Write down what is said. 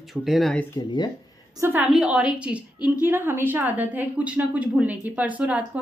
छूटे ना इसके लिए। सो फैमिली, और एक चीज़, इनकी ना हमेशा आदत है कुछ ना कुछ भूलने की। परसों रात को।